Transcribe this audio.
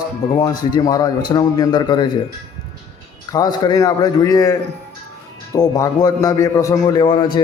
ભગવાન શ્રીજી મહારાજ વચનામૃતની અંદર કરે છે. ખાસ કરીને આપણે જોઈએ તો ભાગવતના બે પ્રસંગો લેવાના છે.